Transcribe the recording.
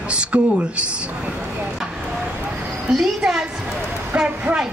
Schools. Leaders got pride.